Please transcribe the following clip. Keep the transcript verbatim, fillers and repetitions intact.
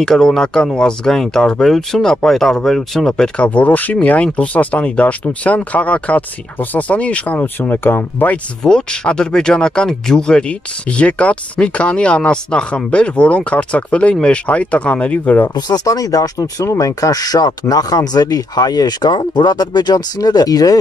Կրոնական ու ազգային տարբերություն, ապա այդ տարբերությունը պետք է որոշի միայն Ռուսաստանի Դաշնության քաղաքացին, Ռուսաստանի իշխանությունը կամ, բայց ոչ ադրբեջանական գյուղերից եկած մի քանի անասնախմբեր, որոնք հարձակվել էին մեր հայ տղաների վրա։ Ռուսաստանի Դաշնությունում այնքան շատ նախանձելի հայեր կան, որ ադրբեջանցիները իրենք։